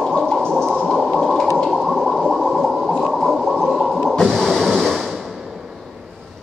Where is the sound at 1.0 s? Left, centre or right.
Centre.